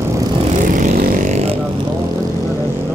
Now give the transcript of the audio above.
(no speech)